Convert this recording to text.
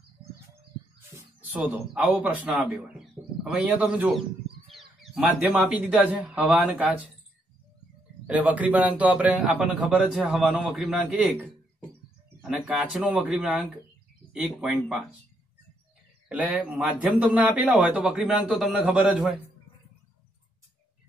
શોધો. આવો પ્રશ્ન આપ્યો હોય. હવે અહીંયા તમે જુઓ, માધ્યમ આપી દીધા છે હવા અને કાચ, એટલે વક્રીભવનાંક તો આપણને ખબર જ છે, હવાનો વક્રીભવનાંક 1 અને કાચનો વક્રીભવનાંક 1.5. એટલે માધ્યમ તમને આપેલા હોય તો વક્રીભવનાંક તો તમને ખબર જ હોય.